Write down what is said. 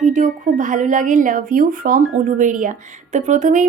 Video খুব ভালো লাগে, love you from Uluberia. তো প্রথমেই